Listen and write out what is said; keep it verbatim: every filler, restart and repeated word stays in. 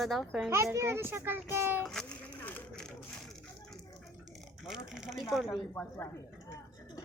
দাও ফ্রেন্ডদেরকে। সকলকে। কি করবি?